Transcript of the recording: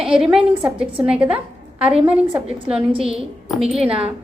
remaining subjects ఉన్నాయి కదా, ఆ రిమైనింగ్ సబ్జెక్ట్స్లో నుంచి మిగిలిన